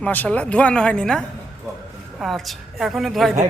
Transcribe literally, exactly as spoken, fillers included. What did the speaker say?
মাশাল্লাহ, ধোয়ানো হয়নি না? আচ্ছা, এখনই ধোয়াই।